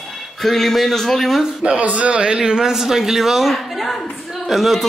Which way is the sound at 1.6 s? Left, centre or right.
Right.